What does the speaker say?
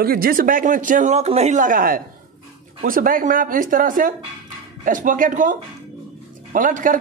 क्योंकि जिस बाइक में चेन लॉक नहीं लगा है उस बाइक में आप इस तरह से स्पॉकेट को पलट कर।